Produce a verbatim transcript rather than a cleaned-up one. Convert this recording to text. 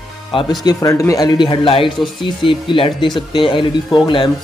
आप इसके फ्रंट में L E D headlights और सी शेप की लाइट्स देख सकते हैं, L E D fog lamps.